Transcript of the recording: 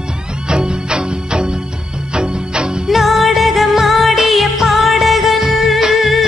நாடகமாடிய பாடகன்.